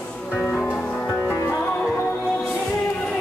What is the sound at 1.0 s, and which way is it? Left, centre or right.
Music, left.